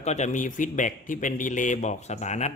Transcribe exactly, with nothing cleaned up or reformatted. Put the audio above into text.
ก็จะมี feedback ที่เป็น delay บอกสถานะ